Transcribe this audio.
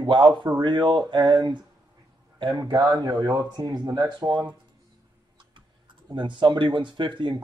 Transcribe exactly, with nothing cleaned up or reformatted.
Wow for Real and M. Gagno. You'll have teams in the next one. And then somebody wins fifty in